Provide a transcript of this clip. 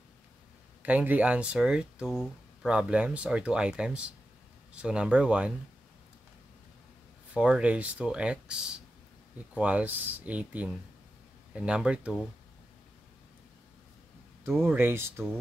Kindly answer two problems or two items. So number 1, 4 raised to x equals 18. And number 2, 2 raised to